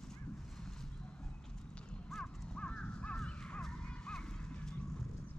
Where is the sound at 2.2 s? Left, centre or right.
Left.